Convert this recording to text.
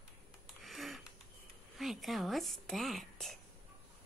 My God, what's that?